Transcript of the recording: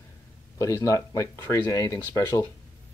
But he's not like crazy or anything special.